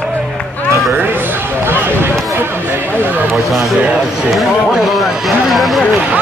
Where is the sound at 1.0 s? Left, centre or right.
Right.